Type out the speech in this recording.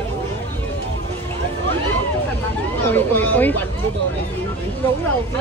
Oi, oi, oi.